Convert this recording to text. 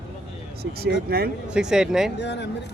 689. 689.